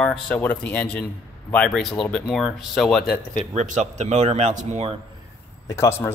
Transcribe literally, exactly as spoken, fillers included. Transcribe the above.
So what if the engine vibrates a little bit more? So what that if it rips up the motor mounts more? The customer's